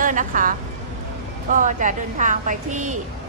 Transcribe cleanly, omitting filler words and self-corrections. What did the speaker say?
นะคะ ก็จะเดินทางไปที่